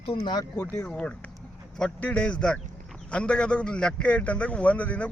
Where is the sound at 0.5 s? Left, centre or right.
Left.